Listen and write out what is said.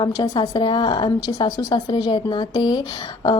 आमचे सासू सासरे जे आहेत ना ते.